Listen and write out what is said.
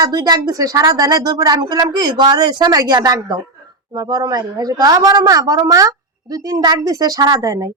দুই ডাক দিছে, সারা দেয় নাই। দুপুরে আমি কইলাম কি ঘরে সেমাই গিয়া ডাক দাও তোমার বড় মায়ের। হয়েছে বড় মা বড় মা, দুই তিন ডাক দিছে, সারা দেয় নাই।